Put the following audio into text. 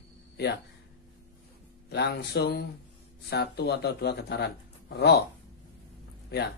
Ya. Langsung satu atau dua getaran. Ro. Ya.